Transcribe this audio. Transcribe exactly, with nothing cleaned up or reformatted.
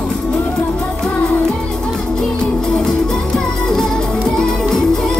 내게 팍팍팍.